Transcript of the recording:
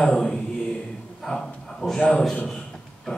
Y he apoyado esos